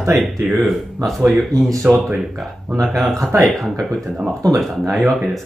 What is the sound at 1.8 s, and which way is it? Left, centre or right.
Speech, right.